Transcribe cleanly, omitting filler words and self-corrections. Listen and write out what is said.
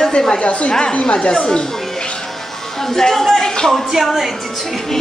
这嘛诚媠，这支嘛诚媠。这种个一口胶的，一喙。